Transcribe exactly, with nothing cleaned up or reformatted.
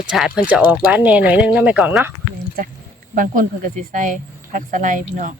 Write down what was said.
รสชาติเพิ่นจะออกหวานแหน่หน่อยนึงเนาะแม่กองเนาะ แม่นจ้ะบางคนเพิ่นก็สิใส่ผักสะไลด์พี่น้อง